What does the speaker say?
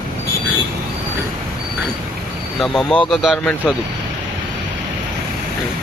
ನಮ್ಮ ಅಮೋಘ ಗಾರ್ಮೆಂಟ್ಸ್ ಅದು.